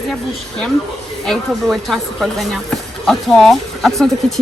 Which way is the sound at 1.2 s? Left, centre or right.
Centre.